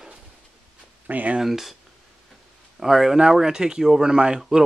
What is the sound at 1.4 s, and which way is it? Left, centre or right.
Speech, centre.